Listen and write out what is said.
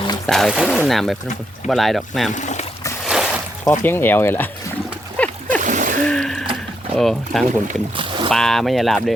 สาไปพู้นน้ำไปพู้นบ่หลายดอกน้ำ พอเพียงแอวนี่แหละ โอ้ ทางพุ่นเป็นป่าไม้ยราบเด้